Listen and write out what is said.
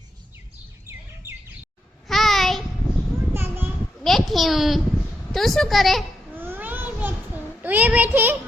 હાય, બેઠી હું. તું શું કરે? તું એ બેઠી?